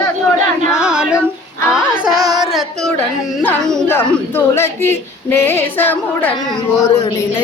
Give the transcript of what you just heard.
நாளும் ஆசாரத்துடன் அங்கம் துலக்கி நேசமுடன் ஒரு நினை.